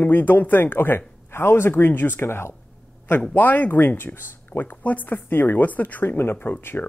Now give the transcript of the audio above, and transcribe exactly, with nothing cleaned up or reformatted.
We don't think, okay, how is a green juice gonna help? Like, why a green juice? Like, what's the theory? What's the treatment approach here?